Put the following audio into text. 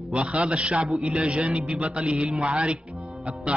وخاض الشعب إلى جانب بطلة المعارك.